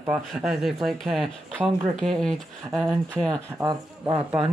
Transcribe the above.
But they've like congregated into a bunch.